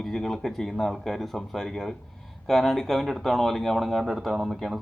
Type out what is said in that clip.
പൂജകളൊക്കെ ചെയ്യുന്ന ആൾക്കാർ സംസാരിക്കാറ് കാനാടിക്കാവിന്റെ അടുത്താണോ അല്ലെങ്കിൽ അവണങ്ങാടിന്റെ അടുത്താണോ എന്നൊക്കെയാണ്.